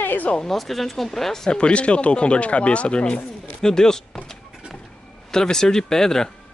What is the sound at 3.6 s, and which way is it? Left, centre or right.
Speech, centre.